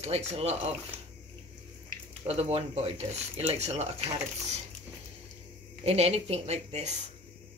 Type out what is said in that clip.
Likes a lot of, well, the one boy does, he likes a lot of carrots in anything like this.